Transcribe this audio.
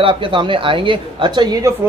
आपके सामने आएंगे। अच्छा, ये जो